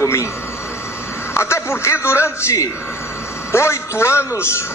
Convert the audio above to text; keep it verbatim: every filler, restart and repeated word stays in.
Comim. Até porque durante oito anos.